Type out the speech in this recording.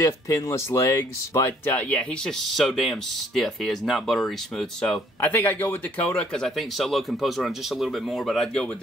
Pinless legs. But yeah, he's just so damn stiff. He is not buttery smooth. So I think I'd go with Dakota because I think Solo can pose around just a little bit more, but I'd go with